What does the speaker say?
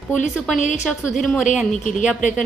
Police उपनिरीक्षक सुधीर मोरे यांनी केली. या प्रकरणी.